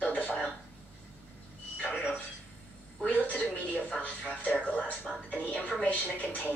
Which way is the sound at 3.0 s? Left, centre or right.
Left.